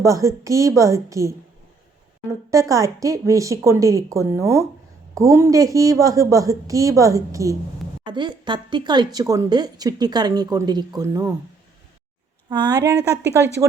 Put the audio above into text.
ബഹ്ക്കി ബഹ്ക്കി. തണുത്ത കാറ്റ് വീശിക്കൊണ്ടിരിക്കുന്നു. ഘൂം രഹി വഹ് ബഹ്ക്കി ബഹ്ക്കി. അത് തത്തിക്കളിച്ചുകൊണ്ട് ചുറ്റിക്കറങ്ങിക്കൊണ്ടിരിക്കുന്നു. ആരാണ് തത്തിക്കളിച്ചു?